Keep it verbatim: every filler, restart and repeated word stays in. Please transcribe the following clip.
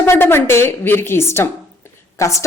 కష్టపడడం అంటే వీరికి ఇష్టం. కష్టం.